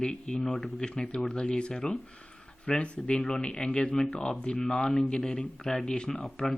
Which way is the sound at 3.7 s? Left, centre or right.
Left.